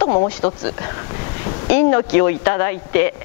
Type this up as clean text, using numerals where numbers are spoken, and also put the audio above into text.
ともう一つ、陰の木をいただいて。